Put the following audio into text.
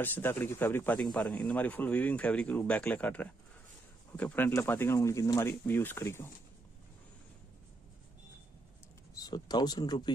தான் கிடைக்கும். ஃபேப்ரிக் பார்த்தீங்க பாருங்கள், இந்த மாதிரி full weaving fabric பேக்கில் காட்டுறேன். ஓகே, ஃப்ரண்ட்டில் பார்த்தீங்கன்னா உங்களுக்கு இந்த மாதிரி வியூஸ் கிடைக்கும். So 1000 rupees.